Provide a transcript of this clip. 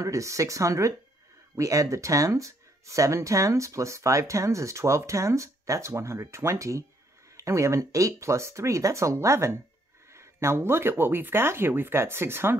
Is 600. We add the tens. 7 tens plus 5 tens is 12 tens. That's 120. And we have an 8 plus 3. That's 11. Now look at what we've got here. We've got 600.